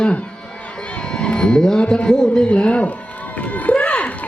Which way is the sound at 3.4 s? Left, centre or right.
Left.